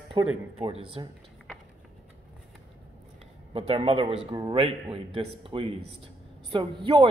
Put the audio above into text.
Pudding for dessert. But their mother was greatly displeased. So you're